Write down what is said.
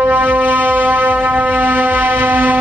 (no speech)